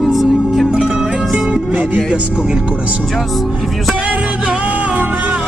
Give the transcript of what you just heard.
Can be erased. Me digas con el corazón. Just if you say.